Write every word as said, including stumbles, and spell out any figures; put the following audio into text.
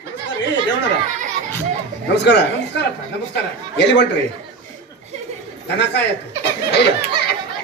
ನಮಸ್ಕಾರ ರೀ ದೇವಣ್ಣರ. ನಮಸ್ಕಾರ. ನಮಸ್ಕಾರಪ್ಪ, ನಮಸ್ಕಾರ. ಎಲ್ಲಿ ಹೊಂಟ್ರಿ? ದನ ಕಾಯಕ. ಹೌದಾ?